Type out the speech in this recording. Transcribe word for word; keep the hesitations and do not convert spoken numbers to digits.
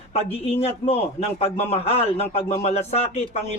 Pag-iingat mo, ng pagmamahal, ng pagmamalasakit, Panginoon.